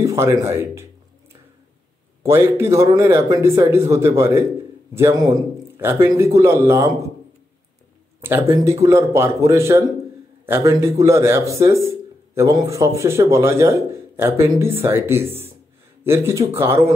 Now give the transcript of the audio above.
Fahrenheit. কয়েকটি ধরনের appendicitis হতে পারে, যেমন appendicular lump, appendicular perforation, appendicular abscess এবং সবশেষে বলা যায় অ্যাপেন্ডিসাইটিস। এর কিছু কারণ।